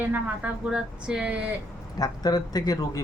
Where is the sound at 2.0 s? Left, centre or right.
Left.